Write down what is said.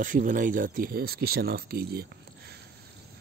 बनाई जाती है, इसकी शनाख्त कीजिए।